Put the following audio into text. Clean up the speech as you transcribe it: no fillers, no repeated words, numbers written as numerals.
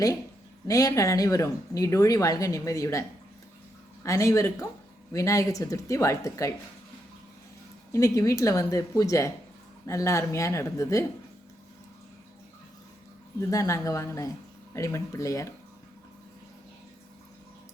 நேயர்கள் அனைவரும் நீடூழி வாழ்க நிம்மதியுடன். அனைவருக்கும் விநாயகர் சதுர்த்தி வாழ்த்துக்கள். இன்றைக்கி வீட்டில் வந்து பூஜை நல்லா அருமையாக நடந்தது. இதுதான் நாங்கள் வாங்கின களிமண் பிள்ளையார்.